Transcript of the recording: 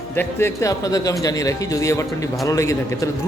দেখতে দেখতে আপনাদেরকে আমি জানিয়ে রাখি, যদি অ্যাপার্টমেন্টটি ভালো লেগে থাকে তাহলে।